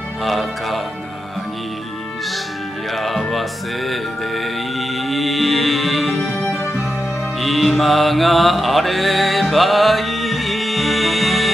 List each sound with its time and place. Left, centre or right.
0.2 s speech: centre
3.0 s music: centre
6.3 s music: left
7.3 s mantra: centre